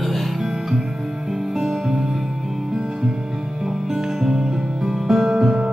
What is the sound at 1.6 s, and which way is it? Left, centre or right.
Music, centre.